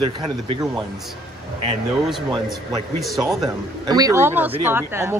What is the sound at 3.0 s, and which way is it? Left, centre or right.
Speech, centre.